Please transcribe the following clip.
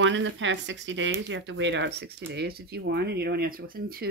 Won in the past 60 days, you have to wait out 60 days. If you won and you don't answer within 2